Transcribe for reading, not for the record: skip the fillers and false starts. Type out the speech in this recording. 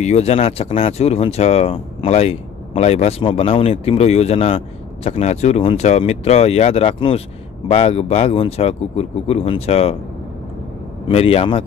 योजना चकनाचुर हुन्छ। मलाई भस्म बनाउने तिम्रो योजना चकनाचुर हुन्छ। मित्र, याद राख्नुस्, बाघ बाघ हुन्छ, कुकुर कुकुर हुन्छ। मेरी आमा।